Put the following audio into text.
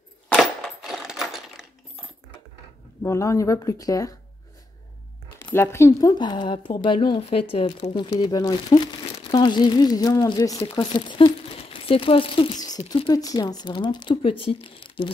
Bon, là, on y voit plus clair. Il a pris une pompe pour ballon, en fait, pour gonfler les ballons et tout. Quand j'ai vu, j'ai dit, oh mon Dieu, c'est quoi cette... C'est quoi ce truc? Parce que c'est tout petit, hein, c'est vraiment tout petit. Mais vous